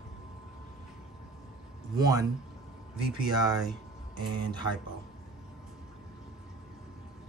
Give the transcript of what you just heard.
1 VPI and hypo.